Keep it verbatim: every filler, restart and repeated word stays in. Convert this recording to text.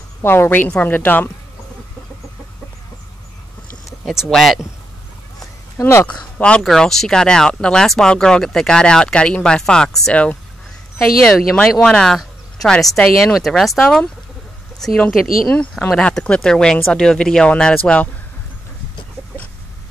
While we're waiting for them to dump. It's wet. And look, wild girl, she got out. The last wild girl that got out got eaten by a fox, so hey you, you might wanna try to stay in with the rest of them so you don't get eaten. I'm gonna have to clip their wings. I'll do a video on that as well.